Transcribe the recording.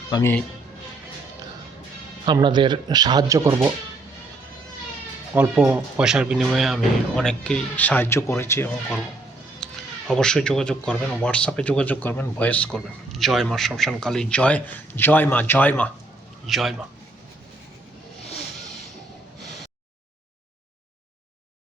আমি আপনাদের সাহায্য করব। অল্প পয়সার বিনিময়ে আমি অনেককেই সাহায্য করেছি এবং করব। অবশ্যই যোগাযোগ করবেন, হোয়াটসঅ্যাপে যোগাযোগ করবেন, ভয়েস করবেন। জয় মা শ্মশান কালী, জয় জয় মা, জয় মা, জয় মা।